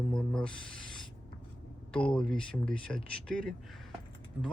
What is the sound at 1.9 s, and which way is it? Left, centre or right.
Speech, centre.